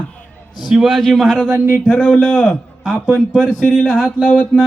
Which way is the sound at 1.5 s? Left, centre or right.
Right.